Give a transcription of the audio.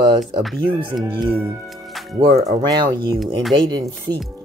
Was abusing you were around you and they didn't seek